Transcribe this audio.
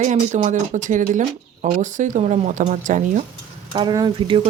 আমি তোমাদের উপর ছেড়ে দিলাম। অবশ্যই তোমরা মতামত জানিও, কারণ আমি ভিডিও।